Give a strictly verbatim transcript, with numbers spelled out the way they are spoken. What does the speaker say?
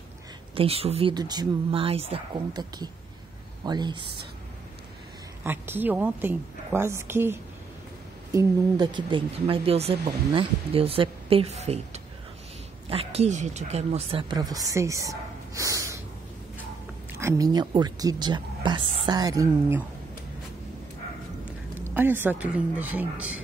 Tem chovido demais da conta aqui. Olha isso. Aqui ontem quase que inunda aqui dentro, mas Deus é bom, né? Deus é perfeito. Aqui, gente, eu quero mostrar pra vocês a minha orquídea passarinho. Olha só que linda, gente.